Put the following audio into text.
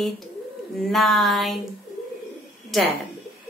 8, 9, 10.